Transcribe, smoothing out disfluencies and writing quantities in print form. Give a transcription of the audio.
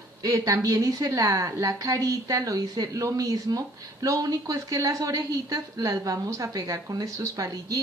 También hice la carita, lo hice lo mismo. Lo único es que las orejitas las vamos a pegar con estos palillitos.